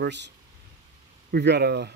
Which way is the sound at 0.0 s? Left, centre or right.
Right.